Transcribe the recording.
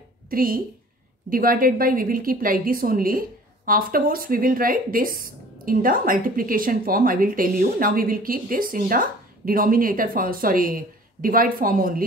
3 divided by, we will keep like this only. Afterwards we will write this in the multiplication form, I will tell you. Now we will keep this in the denominator form, sorry, divide form only.